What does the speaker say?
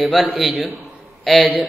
Table is as.